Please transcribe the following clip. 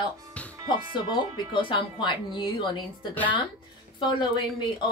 Possible because I'm quite new on Instagram. Following me.